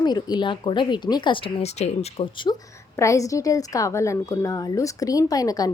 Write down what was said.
మీరు ఇలా కూడా వీటిని కస్టమైజ్ చేయించుకోవచ్చు. ప్రైస్ డీటెయిల్స్ కావాలనుకున్న వాళ్ళు స్క్రీన్ పైన.